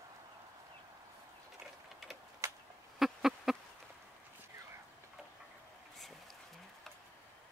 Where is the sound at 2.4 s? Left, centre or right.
Right.